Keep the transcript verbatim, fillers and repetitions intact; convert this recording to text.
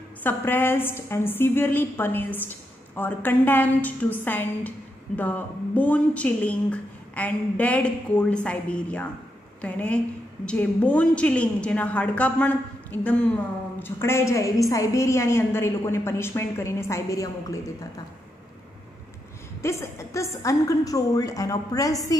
Suppressed and severely punished or condemned to send the bone chilling and dead cold Siberia. તો એને જે બોન chilling, જેના હાડકાં પણ એકદમ જકડાઈ જાય એવી સાઇબેરિયાની અંદર એ લોકોને પનિશમેન્ટ કરીને સાઇબેરિયા મોકલી દેતા હતા. This, this uncontrolled and oppressive.